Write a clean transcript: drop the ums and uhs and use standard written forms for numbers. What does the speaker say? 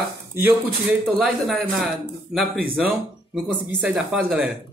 E eu continuei, tô lá ainda na prisão. Não consegui sair da fase, galera.